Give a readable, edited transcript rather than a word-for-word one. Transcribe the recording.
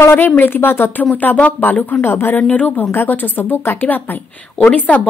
ଫଳରେ ମିଳିଥିବା ତଥ୍ୟ ମୁତାବକ ବାଲୁଖଣ୍ଡ ଅଭୟାରଣ୍ୟରୁ ଭଙ୍ଗାଗଛ ସବୁ କାଟିବା ପାଇଁ ଓଡ଼ିଶା।